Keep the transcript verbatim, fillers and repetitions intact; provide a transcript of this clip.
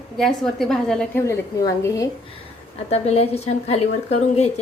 गॅसवरती भाजायला ठेवलेले आहेत मी वांगे हे. आता आपल्याला याचे छान खालीवर करून घ्यायचे.